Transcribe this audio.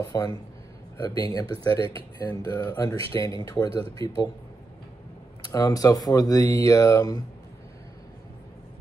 On being empathetic and understanding towards other people. So for the